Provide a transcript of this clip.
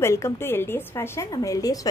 Welcome to LDS Fashion. நம்ம LDS.